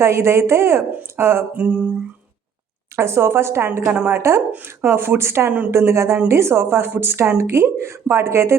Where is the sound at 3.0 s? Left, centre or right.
Right.